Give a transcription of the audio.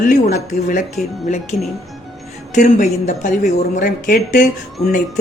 உனக்கு விளக்கினேன். திரும்ப இந்த பதிவை ஒரு முறை கேட்டு உன்னை.